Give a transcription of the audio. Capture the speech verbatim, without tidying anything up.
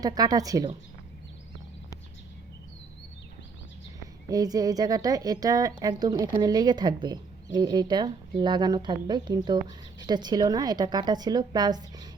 এটা কাটা ছিল, এই যে এই জায়গাটা, এটা একদম এখানে লেগে থাকবে, এই এইটা লাগানো থাকবে, কিন্তু সেটা ছিল না, এটা কাটা ছিল। প্লাস।